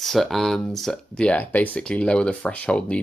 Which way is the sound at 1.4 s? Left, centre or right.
Left.